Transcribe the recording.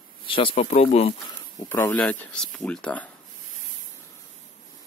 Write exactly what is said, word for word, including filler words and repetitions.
Сейчас попробуем управлять с пульта.